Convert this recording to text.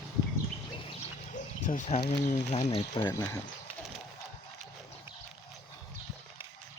เช้าๆยังมีร้านไหนเปิดนะครับ